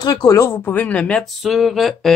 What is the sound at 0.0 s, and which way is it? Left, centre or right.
Speech, left.